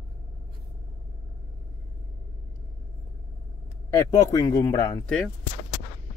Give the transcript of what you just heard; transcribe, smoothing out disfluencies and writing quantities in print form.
È poco ingombrante.